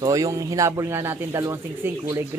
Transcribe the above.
So yung hinabol nga natin dalawang singsing kulay green.